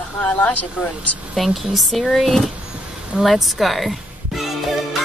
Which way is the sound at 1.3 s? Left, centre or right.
Centre.